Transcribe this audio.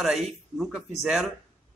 aí, nunca fizeram.